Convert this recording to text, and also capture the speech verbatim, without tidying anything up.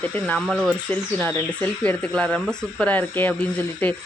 நம்மளும் ஒரு செல்ஃபி, நான் ரெண்டு செல்ஃபி எடுத்துக்கலாம், ரொம்ப சூப்பராக இருக்கே அப்படின்னு சொல்லிட்டு.